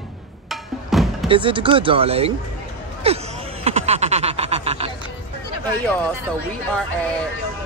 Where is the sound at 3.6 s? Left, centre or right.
Centre.